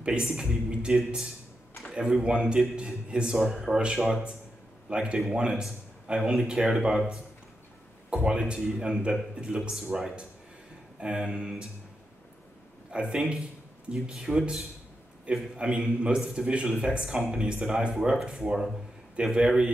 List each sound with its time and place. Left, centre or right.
0.0 s speech: centre
2.0 s speech: centre
3.3 s speech: centre
3.6 s speech: centre
8.1 s speech: centre
9.6 s speech: centre
12.9 s speech: centre